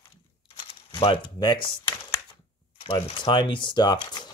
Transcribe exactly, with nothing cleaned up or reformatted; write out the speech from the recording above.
By the next, by the time he stopped,